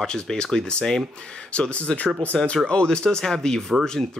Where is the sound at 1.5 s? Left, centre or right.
Left.